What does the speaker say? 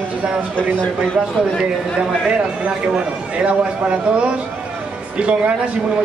Muchos años corriendo en el País Vasco desde amateur, al final que bueno, el agua es para todos y con ganas y muy.